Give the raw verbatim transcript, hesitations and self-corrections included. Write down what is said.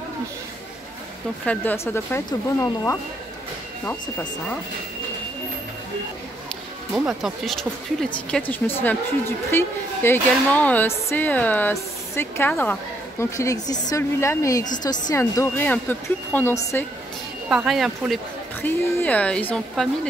Donc ça doit pas être au bon endroit. Non, c'est pas ça. Bon, bah tant pis, je trouve plus l'étiquette et je me souviens plus du prix. Il y a également euh, ces, euh, ces cadres. Donc il existe celui-là, mais il existe aussi un doré un peu plus prononcé. Pareil hein, pour les prix, euh, ils n'ont pas mis